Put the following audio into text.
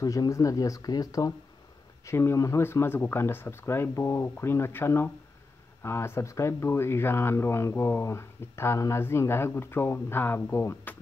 Tuje mu izina rya Yesu Kirisito. Nshimiye umuntu wese umaze gukanda subscribe kuri ino channel. Subscribe 150 na zingahe gutyo, ntabwo.